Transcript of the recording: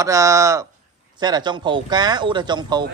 Xe là trong phầu cá, u là trong phầu.